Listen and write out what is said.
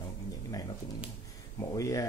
Những cái này nó cũng mỗi.